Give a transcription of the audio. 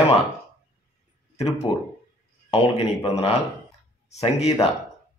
ஹேமா திருப்பூர், அவங்களுக்கு இன்னைக்கு பிறந்தநாள். சங்கீதா.